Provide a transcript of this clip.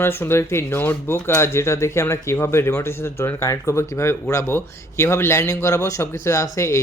সুন্দর একটি নোটবুক, যেটা দেখে আমরা কিভাবে রিমোটের সাথে ড্রোন কানেক্ট করবো, কিভাবে উড়াবো, কিভাবে ল্যান্ডিং করাবো, সব কিছু আছে এই।